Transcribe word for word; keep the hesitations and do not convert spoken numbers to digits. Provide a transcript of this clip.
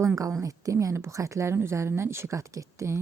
Qalın-qalın etdim. Yəni bu xətlərin üzərindən iki qat getdim.